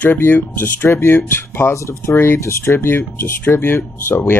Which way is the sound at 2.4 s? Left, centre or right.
Left.